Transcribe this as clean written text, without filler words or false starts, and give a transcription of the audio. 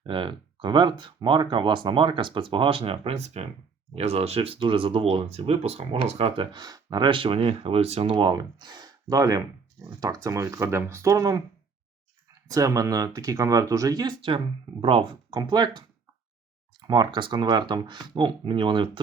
Конверт, марка, власна марка, спецпогашення. В принципі, я залишився дуже задоволений цим випуском. Можна сказати, нарешті вони еволюціонували. Далі, так, це ми відкладемо в сторону. Це в мене такий конверт вже є. Брав комплект. Марка з конвертом. Ну, мені вони